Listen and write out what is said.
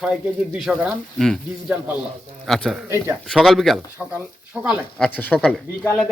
6 KG 200 গ্রাম digital পাল্লা। আচ্ছা। এইটা। সকাল বিকাল? সকালে। আচ্ছা, সকালে। বিকালে।